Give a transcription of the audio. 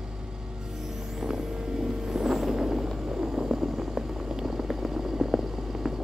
(no speech)